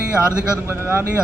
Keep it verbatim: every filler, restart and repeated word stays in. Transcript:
ఆర్థికంగా కానీ.